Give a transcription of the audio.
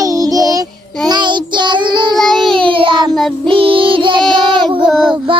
রে নাইকেল লইলাম বীরে গো।